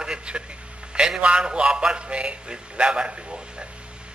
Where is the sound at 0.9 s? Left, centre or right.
Right.